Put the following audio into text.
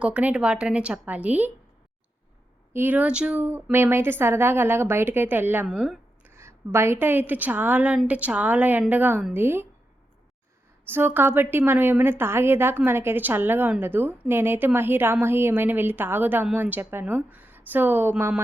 Coconut water అనే చెప్పాలి. ఈరోజు మేమైతే సరదాగా అలాగ బయటకైతే వెళ్ళాము. బయట అయితే చాలా అంటే చాలా ఎండగా ఉంది. సో కాబట్టి మనం ఏమైనా తాగేదాకా మనకైతే చల్లగా ఉండదు. నేనైతే మహి రా మహి ఏమైనా వెళ్ళి తాగుదాము అని చెప్పాను. సో మా.